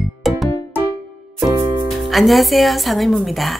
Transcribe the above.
안녕하세요, 상의모입니다.